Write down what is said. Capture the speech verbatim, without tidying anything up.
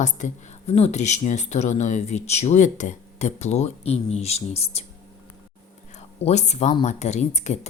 Внутрішньою стороною відчуєте тепло і ніжність. Ось вам материнське.